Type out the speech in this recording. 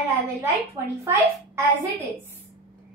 And I will write 25 as it is.